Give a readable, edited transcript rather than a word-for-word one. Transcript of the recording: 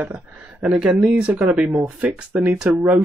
And again, these are going to be more fixed. They need to